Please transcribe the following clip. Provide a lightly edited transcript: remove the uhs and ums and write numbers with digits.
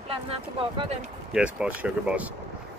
Lämna tillbaka den. Yes, boss, sugar boss.